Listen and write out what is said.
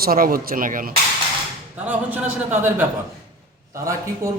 সরব হচ্ছে না কেন? তারা হচ্ছে না, সেটা তাদের ব্যাপার। তারা কি করবে।